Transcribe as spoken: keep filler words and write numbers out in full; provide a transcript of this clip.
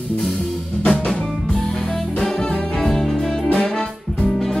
(no speech)